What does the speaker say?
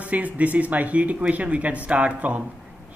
Since this is my heat equation, we can start from